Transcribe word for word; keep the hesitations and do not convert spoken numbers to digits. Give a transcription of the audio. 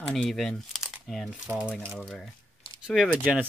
Uneven and falling over. So we have a Genesis.